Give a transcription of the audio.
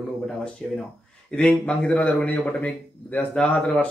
ඔබට අවශ්‍ය වෙනවා. ඉතින් මං හිතනවා දරුවනේ ඔබට මේ 2014 වර්ෂ.